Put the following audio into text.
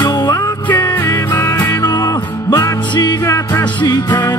夜明け前の街が確か。